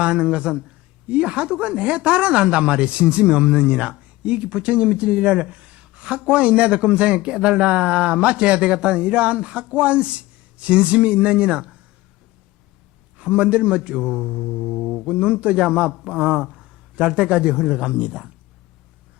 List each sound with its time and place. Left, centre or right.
0.0 s a man's voice: right
13.1 s a man's voice: right; by 14.8 s centre
15.0 s a man's voice: right